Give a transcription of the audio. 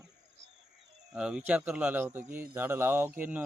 विचार करू लागला होतो की झाडं लावावं की न.